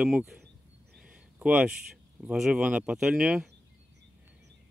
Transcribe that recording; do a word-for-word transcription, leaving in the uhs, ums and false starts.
Mógł kłaść warzywa na patelnię.